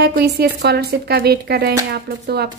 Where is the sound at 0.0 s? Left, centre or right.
Right.